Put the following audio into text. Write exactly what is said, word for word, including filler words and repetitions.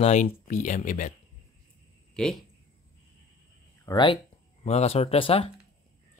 nine P M event. Okay? Alright, mga kasortres ha.